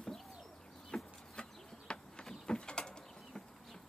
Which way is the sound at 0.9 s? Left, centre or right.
Left.